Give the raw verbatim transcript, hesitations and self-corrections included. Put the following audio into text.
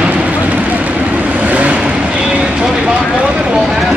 And Tony Bokhoven will have